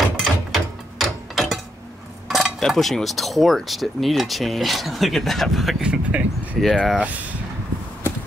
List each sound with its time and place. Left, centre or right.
0.2 s a sound: centre
2.2 s speech: centre
5.8 s speech: centre
6.6 s speech: centre
7.0 s speech: centre